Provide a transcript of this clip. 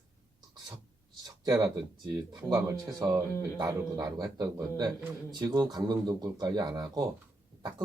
석재라든지 탄광을 채서 나르고 나르고 했던 건데 지금 광명동굴까지 안 하고 딱.